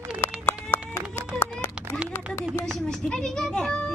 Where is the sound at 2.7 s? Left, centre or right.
Centre.